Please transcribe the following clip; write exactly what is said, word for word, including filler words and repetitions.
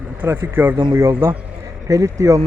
Trafik gördüm bu yolda. Pelitli yoluna.